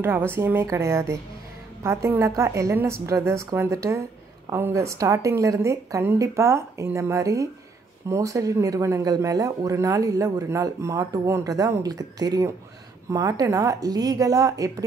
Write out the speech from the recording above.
அவசியமே கிடையாது. பார்த்தீங்கன்னாக்கா எல்என்எஸ் பிரதர்ஸ்க்கு வந்துட்டு அவங்க ஸ்டார்டிங்லேருந்தே கண்டிப்பாக இந்த மாதிரி மோசடி நிறுவனங்கள் மேலே ஒரு நாள் இல்லை ஒரு நாள் மாட்டுவோன்றதை அவங்களுக்கு தெரியும். மாட்டினா லீகலாக எப்படி